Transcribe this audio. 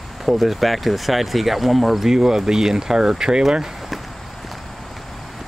Pull this back to the side so you got one more view of the entire trailer.